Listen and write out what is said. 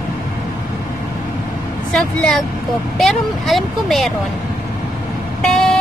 Sa vlog ko. Pero alam ko meron.